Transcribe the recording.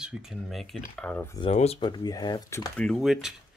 We can make it out of those, but we have to glue it.